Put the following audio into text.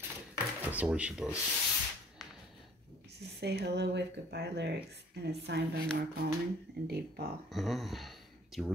That's the way she does. This is Say Hello with Goodbye lyrics, and it's signed by Marc Almond and Dave Ball. Oh, the